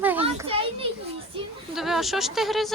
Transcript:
Маленька. Диви, а що ж ти гризеш?